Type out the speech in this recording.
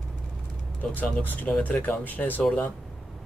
99 kilometre kalmış. Neyse, oradan.